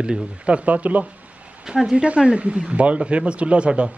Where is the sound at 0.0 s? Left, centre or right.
Right.